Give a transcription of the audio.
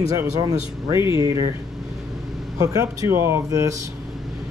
That was on this radiator hook up to all of this.